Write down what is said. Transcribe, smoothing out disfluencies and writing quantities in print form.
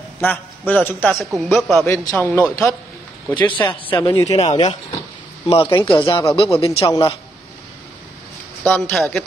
Nào, bây giờ chúng ta sẽ cùng bước vào bên trong nội thất của chiếc xe xem nó như thế nào nhé. Mở cánh cửa ra và bước vào bên trong nào. Toàn thể cái.